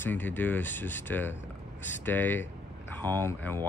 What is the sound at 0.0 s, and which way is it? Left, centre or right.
Speech, centre.